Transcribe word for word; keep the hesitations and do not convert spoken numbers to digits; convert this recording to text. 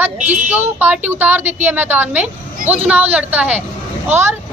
जिसको पार्टी उतार देती है मैदान में, वो चुनाव लड़ता है और।